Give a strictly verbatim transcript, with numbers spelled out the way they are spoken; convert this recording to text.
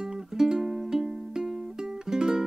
(no speech)